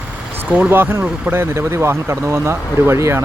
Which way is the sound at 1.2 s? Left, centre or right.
Right.